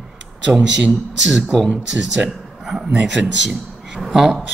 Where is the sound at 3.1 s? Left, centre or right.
Right.